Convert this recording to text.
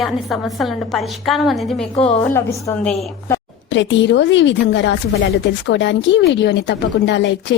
అన్ని సమస్యల నుండి పరిష్కారం అనేది మీకు లభిస్తుంది. ప్రతిరోజు ఈ విధంగా రాశి ఫలాలు తెలుసుకోవడానికి వీడియోని తప్పకుండా లైక్ చేయండి.